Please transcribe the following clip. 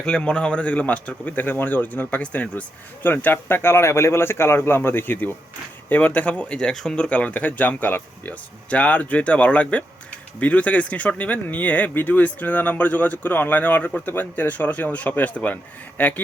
দেখলে মনে হবে না যেগুলো মাস্টার কপি, দেখলে মনে হয় অরিজিনাল পাকিস্তানি ড্রেস। চলেন, চারটা কালার অ্যাভেলেবেল আছে, কালারগুলো আমরা দেখিয়ে দিব। এবার দেখাবো এই যে এক সুন্দর কালার দেখায়, জাম কালার। যার যেটা ভালো লাগবে ভিডিও থেকে স্ক্রিনশট নেবেন, নিয়ে ভিডিও স্ক্রিনে দেওয়া নাম্বারে যোগাযোগ করে অনলাইনে অর্ডার করতে পারেন, চাইলে সরাসরি আমাদের শপে আসতে পারেন। একই।